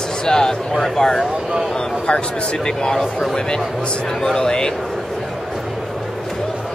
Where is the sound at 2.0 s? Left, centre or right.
Left.